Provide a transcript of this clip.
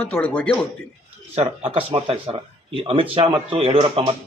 ಒಳಗೆ ಹೋಗೇ ಹೋಗ್ತೀನಿ. ಸರ್, ಅಕಸ್ಮಾತ್ ಆಗಿ ಸರ್, ಈ ಅಮಿತ್ ಶಾ ಮತ್ತು ಯಡಿಯೂರಪ್ಪ ಮತ್ತು.